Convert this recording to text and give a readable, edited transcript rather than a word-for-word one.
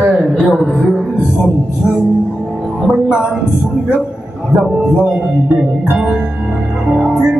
Điều dưỡng sầm sơn, mênh mang sóng nước dập dờn biển khơi.